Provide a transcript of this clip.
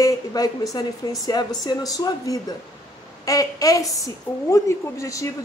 e vai começar a influenciar você na sua vida. É esse o único objetivo.